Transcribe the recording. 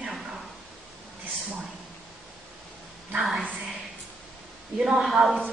Miracle this morning. Now I say, you know how it's